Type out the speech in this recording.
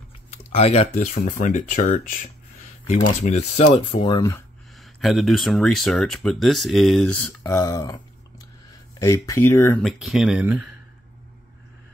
I got this from a friend at church. He wants me to sell it for him. Had to do some research, but this is a Peter McKinnon.